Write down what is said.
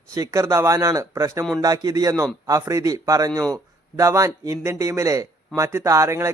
ശിഖർ ധവാനാണ് പ്രശ്നമുണ്ടാക്കിയത് എന്നും അഫ്രീദി പറഞ്ഞു. ധവാൻ ഇന്ത്യൻ ടീമിലെ മറ്റ് താരങ്ങളെ.